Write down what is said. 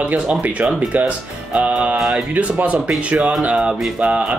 Us on Patreon, because if you do support us on Patreon with